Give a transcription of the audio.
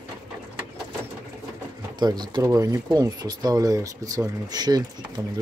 Так, закрываю не полностью, оставляю специальную щель, там.